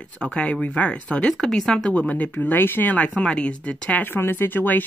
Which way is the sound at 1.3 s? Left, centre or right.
Centre.